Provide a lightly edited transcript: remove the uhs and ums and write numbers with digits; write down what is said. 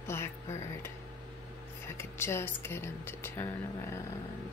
Blackbird. If I could just get him to turn around.